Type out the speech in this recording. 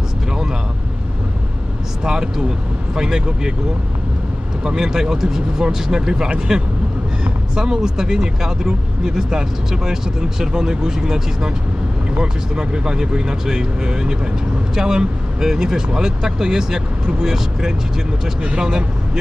Z drona, startu fajnego biegu, to pamiętaj o tym, żeby włączyć nagrywanie. Samo ustawienie kadru nie wystarczy. Trzeba jeszcze ten czerwony guzik nacisnąć i włączyć to nagrywanie, bo inaczej nie będzie. No, chciałem, nie wyszło, ale tak to jest, jak próbujesz kręcić jednocześnie dronem.